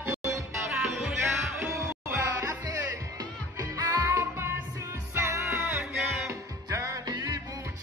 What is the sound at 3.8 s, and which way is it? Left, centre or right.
Music, right.